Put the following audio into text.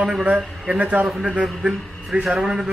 ഇവിടെ NHRFന്റെ നേതൃത്വത്തിൽ ശ്രീ ശരവണന്റെ.